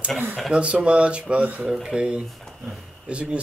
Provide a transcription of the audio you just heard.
Not so much, but okay. As you can